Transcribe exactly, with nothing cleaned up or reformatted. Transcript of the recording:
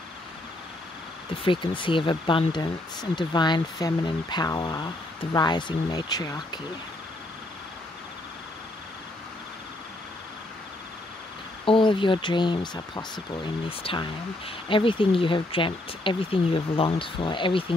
The frequency of abundance and divine feminine power, the rising matriarchy. All of your dreams are possible in this time. Everything you have dreamt, everything you have longed for, everything